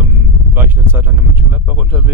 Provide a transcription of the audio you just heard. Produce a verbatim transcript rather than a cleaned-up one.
War ich eine Zeit lang in Mönchengladbach unterwegs.